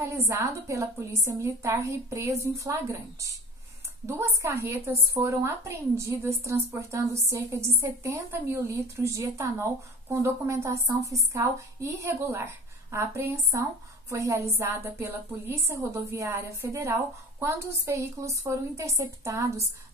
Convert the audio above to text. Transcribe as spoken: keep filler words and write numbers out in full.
Localizado pela Polícia Militar e preso em flagrante. Duas carretas foram apreendidas transportando cerca de setenta mil litros de etanol com documentação fiscal irregular. A apreensão foi realizada pela Polícia Rodoviária Federal quando os veículos foram interceptados.